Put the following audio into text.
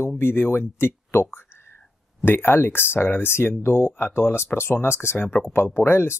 Un video en TikTok de Alex agradeciendo a todas las personas que se habían preocupado por él.